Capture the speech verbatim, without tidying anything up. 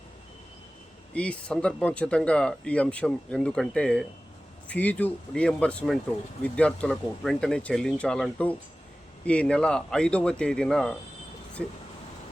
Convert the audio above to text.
ఈ సందర్భోచితంగా ఈ అంశం ఎందుకంటే, ఫీజు రియంబర్స్మెంటు విద్యార్థులకు వెంటనే చెల్లించాలంటూ ఈ నెల ఐదవ తేదీన.